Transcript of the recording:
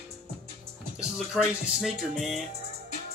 This is a crazy sneaker, man.